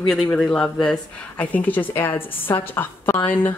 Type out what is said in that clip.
Really, really love this. I think it just adds such a fun